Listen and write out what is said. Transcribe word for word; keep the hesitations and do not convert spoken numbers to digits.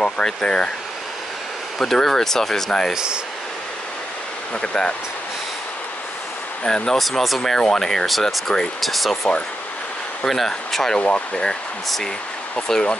Walk right there. But the river itself is nice. Look at that. And no smells of marijuana here, so that's great so far. We're gonna try to walk there and see. Hopefully we don't.